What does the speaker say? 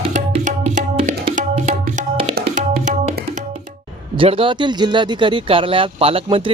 जळगावातील जिल्हाधिकारी कार्यालयात पालकमंत्री.